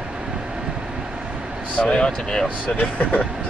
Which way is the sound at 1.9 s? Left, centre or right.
Left.